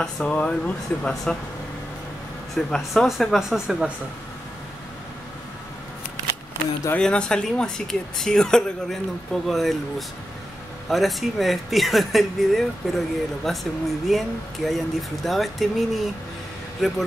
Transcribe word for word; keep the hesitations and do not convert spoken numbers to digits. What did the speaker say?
Pasó el bus, se pasó. Se pasó, se pasó, se pasó. Bueno, todavía no salimos, así que sigo recorriendo un poco del bus. Ahora sí me despido del video, espero que lo pasen muy bien, que hayan disfrutado este mini reportaje.